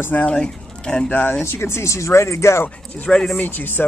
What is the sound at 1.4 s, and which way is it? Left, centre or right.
Speech, left.